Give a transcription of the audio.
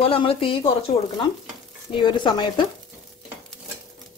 അതുപോലെ നമ്മൾ തീ കുറച്ച് കൊടുക്കണം ഈ ഒരു സമയത്ത്.